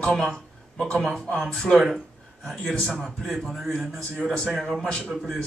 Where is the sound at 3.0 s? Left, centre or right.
Centre.